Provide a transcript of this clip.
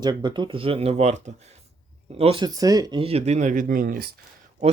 Якби тут вже не варто. Ось це і єдина відмінність.